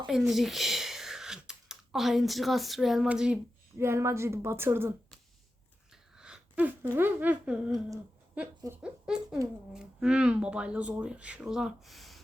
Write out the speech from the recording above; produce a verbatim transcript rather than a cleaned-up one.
Endrick. Ah Endrick, Real Madrid Real Madrid'i batırdın. Hmm, babayla zor yarışıyorlar.